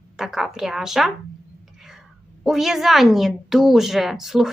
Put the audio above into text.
Така пряжа. У в'язанні дуже слухняна.